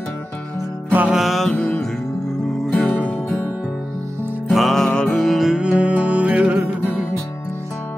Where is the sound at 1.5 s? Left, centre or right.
Centre.